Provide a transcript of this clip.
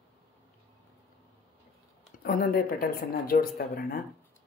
ಒಂದೊಂದೇ ಪೆಟಲ್ಸನ್ನು ಜೋಡಿಸ್ತಾ ಬರೋಣ.